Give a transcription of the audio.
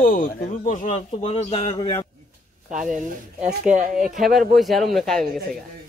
তুমি বসো আর তোমার দাঁড়া করে। কারেন্ট আজকে খাবার বইছে আর অমনি কারেন্ট গেছে গা।